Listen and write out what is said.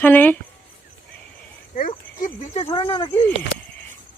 এখানে। কি বিচে ছড়ে না নাকি?